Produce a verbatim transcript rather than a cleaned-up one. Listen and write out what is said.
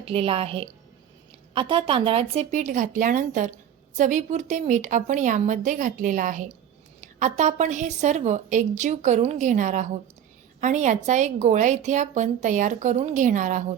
घातलेला आहे. आता तांदळाचे पीठ घातल्यानंतर चवीपुरते मीठ आपण यामध्ये घातलेलं आहे. आता आपण हे सर्व एकजीव करून घेणार आहोत आणि याचा एक गोळा इथे आपण तयार करून घेणार आहोत.